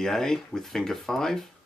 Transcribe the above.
A with finger 5.